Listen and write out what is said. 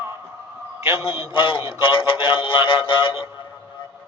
কেমন ভয়ঙ্কর হবে আল্লাহর আদালত।